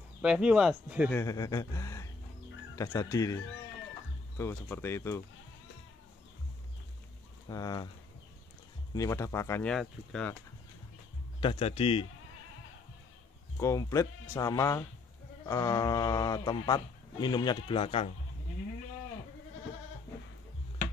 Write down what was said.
Review, Mas. Udah jadi nih. Tuh seperti itu. Nah, ini wadah pakannya juga udah jadi komplit sama tempat minumnya di belakang.